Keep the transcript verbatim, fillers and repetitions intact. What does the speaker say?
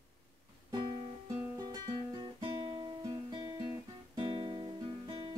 (no speech)